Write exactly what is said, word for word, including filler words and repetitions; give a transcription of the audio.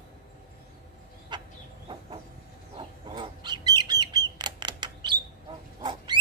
(no speech)